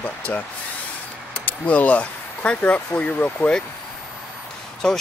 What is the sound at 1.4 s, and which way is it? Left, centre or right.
Speech, left.